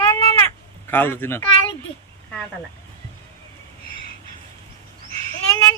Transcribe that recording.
కాలు తిను. కాలిద్ది. కాదల. నేను.